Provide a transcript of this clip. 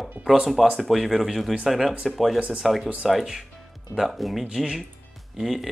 O próximo passo, depois de ver o vídeo do Instagram, você pode acessar aqui o site da Umidigi e